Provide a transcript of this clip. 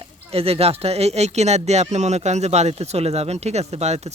এই যে গাছটা এই কিনার দিয়ে আপনি মনে করেন যে বাড়িতে চলে যাবেন, ঠিক আছে, বাড়িতে।